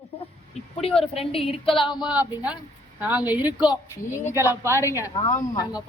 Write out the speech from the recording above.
இப்படி ஒரு ஃப்ரெண்டு இருக்கலாமா அப்படின்னா நாங்க இருக்கோம். எங்களை பாருங்க. ஆமா. நாங்க.